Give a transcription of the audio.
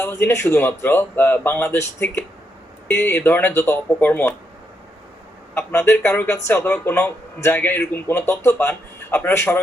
না শুধুমাত্র বাংলাদেশ থেকে এ ধরনের যত অপকর্ম আপনাদের কারোর কাছে অথবা কোনো জায়গায় এরকম কোনো তথ্য পান, আপনারা সরাসরি।